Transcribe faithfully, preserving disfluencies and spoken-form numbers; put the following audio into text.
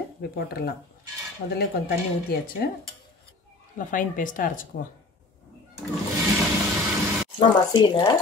இப்படி போட்டுடலாம். முதல்ல கொஞ்சம் தண்ணி ஊற்றியாச்சு. நல்லா ஃபைன் பேஸ்ட்டாக அரைச்சிக்குவோம். இன்னும் மசியல.